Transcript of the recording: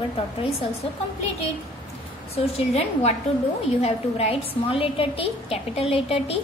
Tortoise also completed. So children, what to do? You have to write small letter T, capital letter T.